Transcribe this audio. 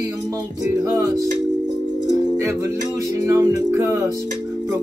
A molted husk. Evolution on the cusp.